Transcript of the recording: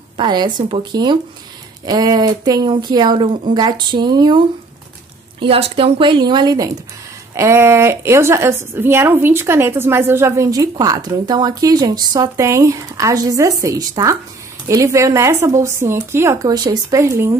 Parece um pouquinho. Tem um que é um gatinho e eu acho que tem um coelhinho ali dentro. Vieram 20 canetas, mas eu já vendi 4. Então, aqui, gente, só tem as 16, tá? Ele veio nessa bolsinha aqui, ó, que eu achei super linda.